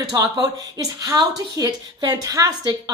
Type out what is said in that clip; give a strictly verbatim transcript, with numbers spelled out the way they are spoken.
To talk about is how to hit fantastic.